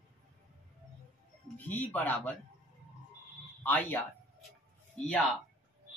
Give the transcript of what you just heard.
V बराबर IR या।